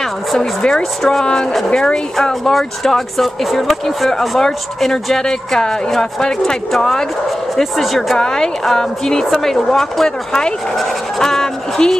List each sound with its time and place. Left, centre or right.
0.4 s speech: centre
8.2 s speech: centre